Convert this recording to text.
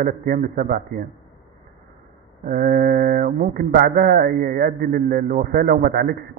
3 أيام ل7 أيام. ممكن بعدها يؤدي للوفاة لو ما اتعالجش.